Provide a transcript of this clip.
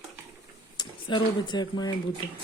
Все робиться, як має бути.